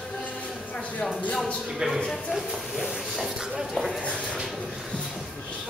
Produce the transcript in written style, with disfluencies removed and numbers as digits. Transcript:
Waar is Jan? Jans. Ik ben hier. Zetten. Even het geluid.